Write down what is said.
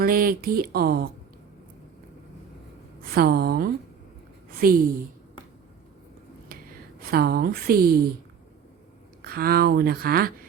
เลขที่ออก 2 4 2 4 เข้านะคะ